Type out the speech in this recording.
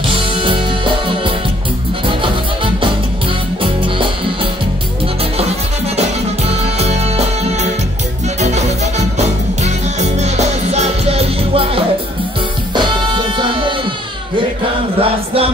Here come Rasta.